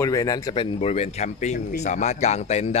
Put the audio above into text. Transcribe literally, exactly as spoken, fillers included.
บริเวณนั้นจะเป็นบริเวณแคมปิ้งสามารถกางเต็นท์